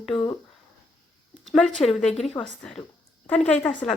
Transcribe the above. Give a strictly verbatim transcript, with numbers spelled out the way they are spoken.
మళ్ళీ చెరువు దగ్గరికి వస్తారు. తనకైతే అసలు.